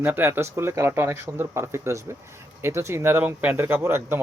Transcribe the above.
ইনারটা attach করলে কালারটা অনেক সুন্দর পারফেক্ট আসবে। এটা হচ্ছে ইনার এবং প্যান্টের কাপড় একদম।